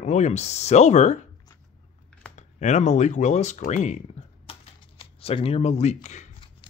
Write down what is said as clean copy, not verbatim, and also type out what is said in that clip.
Williams silver. And a Malik Willis green. Second year Malik.